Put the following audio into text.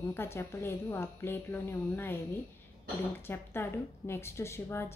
ఇంకా చెప్పలేదు, ఆ ప్లేట్లోనే ఉన్నాయి అవి. ఇప్పుడు ఇంక చెప్తాడు. నెక్స్ట్ శివాజీ.